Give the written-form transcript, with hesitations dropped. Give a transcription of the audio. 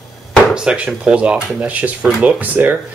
Section pulls off, and that's just for looks there.